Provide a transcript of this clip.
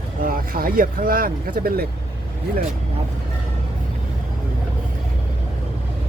ขาเหยียบข้างล่างก็จะเป็นเหล็กนี้เลยนะครับ